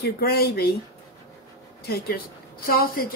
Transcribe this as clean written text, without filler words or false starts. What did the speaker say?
Your gravy, take your sausage.